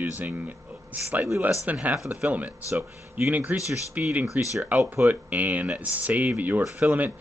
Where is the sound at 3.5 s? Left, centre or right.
Right.